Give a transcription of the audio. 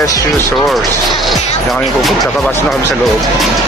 Shoe Source. Diyan kami pupunta. Papasok na kami sa loob.